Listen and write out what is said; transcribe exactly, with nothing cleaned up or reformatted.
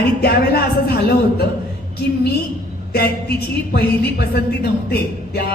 आणि त्यावेळेला असं झालं होतं की मी त्या तिची पहिली पसंती नव्हते त्या.